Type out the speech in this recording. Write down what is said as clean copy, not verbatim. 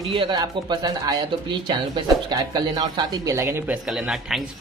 Video अगर आपको पसंद आया तो प्लीज चैनल पर सब्सक्राइब कर लेना और साथ ही बेल आइकन भी प्रेस कर लेना। Thanks.